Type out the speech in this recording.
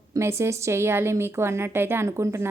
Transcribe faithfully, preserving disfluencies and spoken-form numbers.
Message చేయాలి మీకు అన్నట్టయితే అనుకుంటున్నారు.